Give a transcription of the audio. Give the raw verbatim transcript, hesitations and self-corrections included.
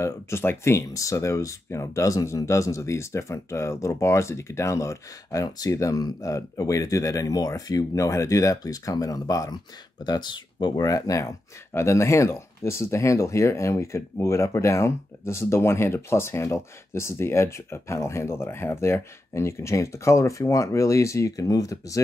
Uh, just like themes. So there was, you know, dozens and dozens of these different uh, little bars that you could download. I don't see them uh, a way to do that anymore. If you know how to do that, please comment on the bottom. But that's what we're at now. Uh, then the handle. This is the handle here, and we could move it up or down. This is the one-handed plus handle. This is the edge panel handle that I have there. And you can change the color if you want real easy. You can move the position.